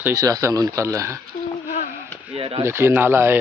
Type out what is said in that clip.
इस रास्ते हम लोग निकल रहे हैं। देखिए नाला है।